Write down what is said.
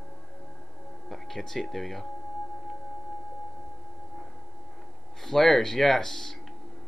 I can't see it. There we go. Flares, yes.